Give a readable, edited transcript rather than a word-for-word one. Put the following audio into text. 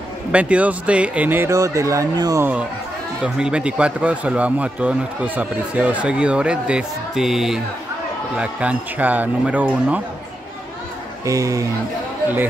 22 de enero del año 2024, saludamos a todos nuestros apreciados seguidores desde la cancha número 1 en el